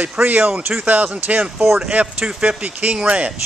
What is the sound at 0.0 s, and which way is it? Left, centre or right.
Speech, right.